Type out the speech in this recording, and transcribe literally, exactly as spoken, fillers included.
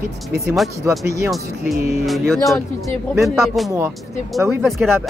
Mais c'est moi qui dois payer ensuite les, les hot dogs. Non, tu t'es proposé. Même pas pour moi. Bah oui, parce qu'elle a,